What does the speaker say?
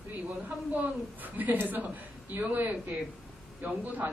그리고 이건 한 번 구매해서 이용을 이렇게 영구.